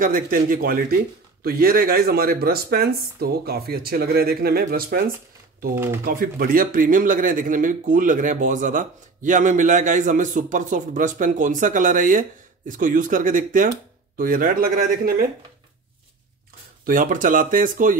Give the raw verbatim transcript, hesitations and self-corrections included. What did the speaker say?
कर देखते हैं इनकी क्वालिटी। तो ये रहे गाइज हमारे ब्रश पेन्स, तो काफ़ी अच्छे लग रहे हैं देखने में ब्रश पेन्स, तो काफ़ी बढ़िया प्रीमियम लग रहे हैं देखने में भी, कूल लग रहे हैं बहुत ज़्यादा। ये हमें मिला है गाइज हमें super soft brush pen, कौन सा कलर है ये, इसको यूज़ करके देखते हैं। तो ये रेड लग रहा है देखने में, तो यहाँ पर चलाते हैं इसको।